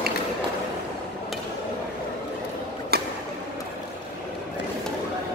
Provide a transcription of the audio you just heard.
(no speech)